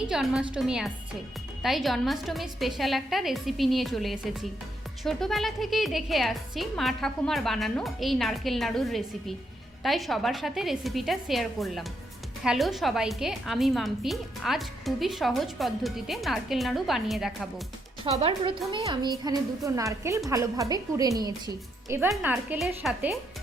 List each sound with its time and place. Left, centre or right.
0.1 s a woman's voice: centre
18.0 s a woman's voice: right; by 23.1 s centre